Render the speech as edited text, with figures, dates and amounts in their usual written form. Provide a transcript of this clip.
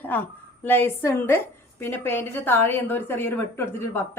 Lies ഉണ്ട്. പിന്നെ പാൻറ്റിന്റെ താഴെ എന്തോ ഒരു ചെറിയൊരു വെട്ട് കൊടുത്തിട്ട്.